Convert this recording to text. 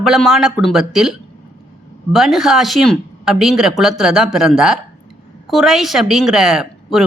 பிரபலமான குடும்பத்தில் பனு ஹாஷிம் அப்படிங்கிற குலத்தில் தான் பிறந்தார். குரைஷ் அப்படிங்கிற ஒரு